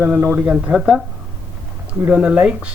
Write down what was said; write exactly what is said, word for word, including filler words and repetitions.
ನೋಡಿ ಅಂತ ಹೇಳ್ತಾ, ವಿಡಿಯೋನ ಲೈಕ್.